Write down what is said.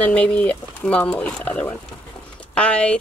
Then maybe Mom will eat the other one. I